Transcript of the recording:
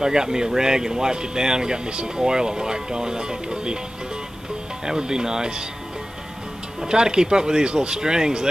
I got me a rag and wiped it down and got me some oil and wiped on it, I think that would be nice. I try to keep up with these little strings.